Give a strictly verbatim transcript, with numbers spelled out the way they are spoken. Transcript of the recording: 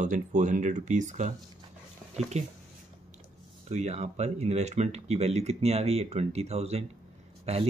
Thousand four hundred rupees का, ठीक है। तो यहाँ पर इन्वेस्टमेंट की वैल्यू कितनी आ गई है, ट्वेंटी थाउजेंड। पहले।